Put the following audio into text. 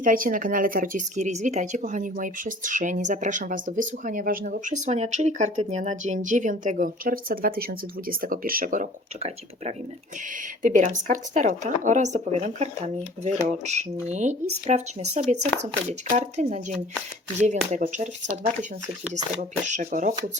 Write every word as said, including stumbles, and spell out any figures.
Witajcie na kanale Tarocistki Iris. Witajcie, kochani, w mojej przestrzeni. Zapraszam Was do wysłuchania ważnego przesłania, czyli karty dnia na dzień dziewiątego czerwca dwa tysiące dwudziestego pierwszego roku. Czekajcie, poprawimy. Wybieram z kart Tarota oraz dopowiadam kartami wyroczni i sprawdźmy sobie, co chcą powiedzieć karty na dzień dziewiątego czerwca dwa tysiące dwudziestego pierwszego roku.